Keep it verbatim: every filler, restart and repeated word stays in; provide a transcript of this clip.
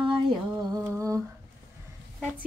That's